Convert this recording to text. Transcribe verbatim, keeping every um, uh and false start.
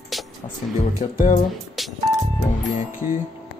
Acendeu aqui a tela. Vamos vir aqui.